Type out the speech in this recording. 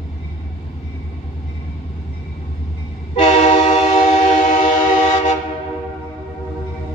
(no speech)